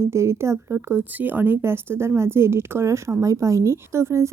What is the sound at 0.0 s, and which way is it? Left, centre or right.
Speech, right.